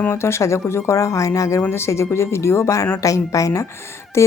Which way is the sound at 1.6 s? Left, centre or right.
Left.